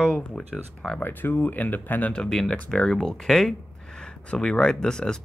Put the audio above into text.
which is pi by 2, independent of the index variable k. So we write this as